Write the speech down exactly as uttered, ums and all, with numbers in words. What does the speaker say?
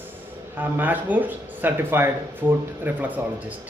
I'm Mash Bush, certified foot reflexologist.